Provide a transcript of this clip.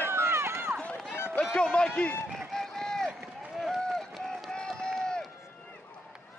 Let's go, Mikey.